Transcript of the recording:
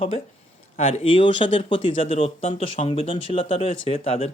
হবে। আর এই ঔষধের প্রতি যাদের অত্যন্ত সংবেদনশীলতা রয়েছে তাদের